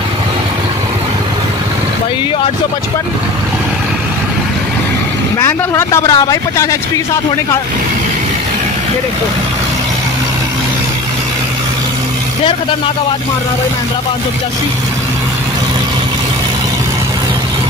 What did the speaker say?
भाई 855 महिंद्रा थोड़ा दब रहा है भाई 50 HP के साथ होने का। ये देखो ढेर खतरनाक आवाज मार रहा है भाई महिंद्रा 585।